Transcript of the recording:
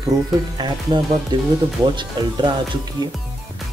Profit app में अब आप देखोगे तो वॉच अल्ट्रा आ चुकी है।